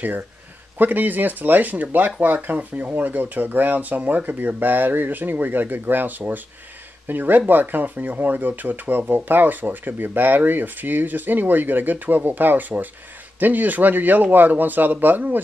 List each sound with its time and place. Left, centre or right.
0.7 s speech: right